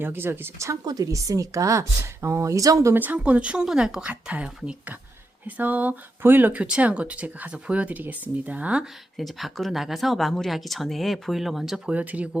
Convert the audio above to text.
여기저기 지금 창고들이 있으니까 이 정도면 창고는 충분할 것 같아요. 보니까. 해서 보일러 교체한 것도 제가 가서 보여드리겠습니다. 이제 밖으로 나가서 마무리하기 전에 보일러 먼저 보여드리고.